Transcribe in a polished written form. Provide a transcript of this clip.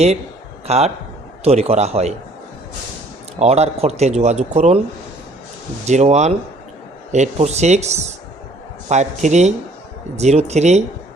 খাট তৈরি করা হয়। অর্ডার করতে যোগাযোগ করুন 018465303।